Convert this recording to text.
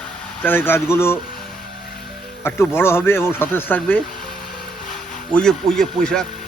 তাহলে গাছগুলো একটু বড় হবে এবং সতেজ থাকবে। ওই যে পুঁই শাক।